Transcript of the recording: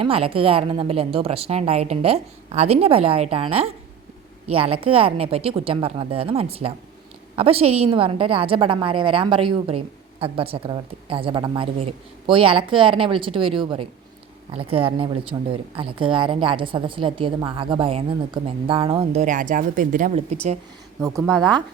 അലക്കുകാരനും തമ്മിൽ എന്തോ പ്രശ്നം ഉണ്ടായിട്ടുണ്ട്, അതിന്റെ ഫലമായിട്ടാണ് ഈ അലക്കുകാരനെ പറ്റി കുറ്റം പറഞ്ഞത് എന്ന് മനസ്സിലാവും. അപ്പോൾ ശരിയെന്ന് പറഞ്ഞിട്ട് രാജഭടന്മാരെ വരാൻ പറയൂ പറയും അക്ബർ ചക്രവർത്തി. രാജഭടന്മാർ വരും. പോയി അലക്കുകാരനെ വിളിച്ചിട്ട് വരൂ പറയും. അലക്കുകാരനെ വിളിച്ചുകൊണ്ട് വരും. അലക്കുകാരൻ രാജസദസ്സിലെത്തിയതും ആകെ ഭയന്ന് നിൽക്കും. എന്താണോ എന്തോ രാജാവ് ഇപ്പം എന്തിനാ വിളിപ്പിച്ച് നോക്കുമ്പോൾ അതാ.